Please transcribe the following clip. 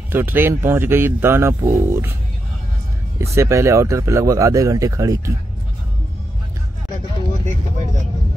तो ट्रेन पहुंच गई दानापुर। इससे पहले आउटर पे लगभग आधे घंटे खड़ी की। तो वो देख के बैठ जाते।